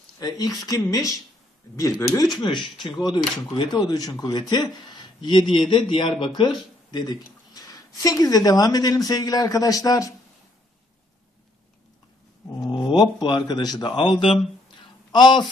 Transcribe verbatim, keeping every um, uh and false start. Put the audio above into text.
E, X kimmiş? bir bölü üçmüş. Çünkü o da üçün kuvveti, o da üçün kuvveti. yediye de Diyarbakır dedik. sekizde devam edelim sevgili arkadaşlar. Hop, bu arkadaşı da aldım. A.